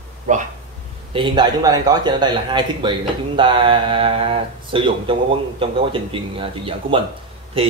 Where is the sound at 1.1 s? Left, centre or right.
Centre.